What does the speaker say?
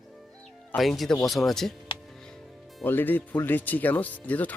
2.5 ইঞ্চিতে বসানো আছে। অলরেডি ফুল দিচ্ছি কেন, যেহেতু।